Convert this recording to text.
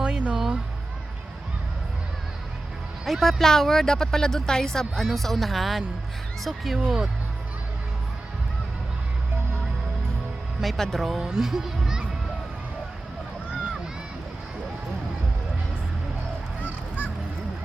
You know. Ay, pa-flower. Dapat pala doon tayo sa, ano, sa unahan. So cute. May pa-drone.